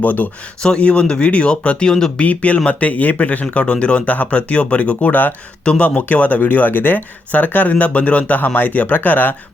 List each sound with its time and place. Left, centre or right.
0.0 s speech: left
0.8 s speech: left
1.8 s speech: centre
2.1 s speech: left
5.0 s speech: left
5.6 s speech: left
8.4 s speech: left